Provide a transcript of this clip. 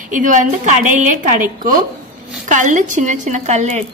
இது வந்து கடையிலே கிடைக்கும். கல் சின்ன சின்ன கல்.